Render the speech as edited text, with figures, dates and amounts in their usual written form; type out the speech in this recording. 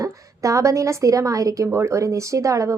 താപനില സ്ഥിരമായിരിക്കുമ്പോൾ ഒരു നിശ്ചിത അളവ്.